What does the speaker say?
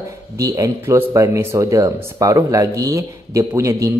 di enclosed by mesoderm. Separuh lagi dia punya dinding.